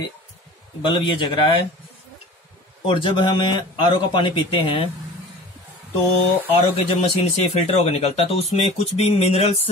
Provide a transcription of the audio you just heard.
Bulb ये जग रहा है। और जब हम आरओ का पानी पीते हैं तो आरओ के जब मशीन से फिल्टर होकर निकलता है तो उसमें कुछ भी मिनरल्स।